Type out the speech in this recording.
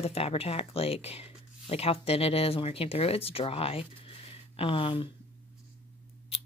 The Fabri-Tac, like how thin it is and where it came through. It's dry.